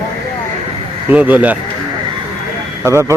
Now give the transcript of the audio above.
ഇന്ന് ഇതുമല്ലേ? അപ്പോൾ.